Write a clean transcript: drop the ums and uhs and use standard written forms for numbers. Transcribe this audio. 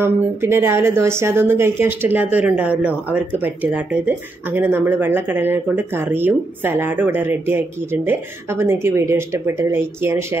പിന്നെ രാവിലെ ദോശ അതൊന്നും കഴിക്കാൻ ഇഷ്ടമില്ലാത്തവരുണ്ടാവല്ലോ, അവർക്ക് പറ്റിയതാട്ടോ ഇത്. അങ്ങനെ നമ്മൾ വെള്ളക്കടലിനെ കൊണ്ട് കറിയും സലാഡും ഇവിടെ റെഡിയാക്കിയിട്ടുണ്ട്. അപ്പോൾ നിങ്ങൾക്ക് വീഡിയോ ഇഷ്ടപ്പെട്ടാൽ ലൈക്ക് ചെയ്യാനും ഷെയർ.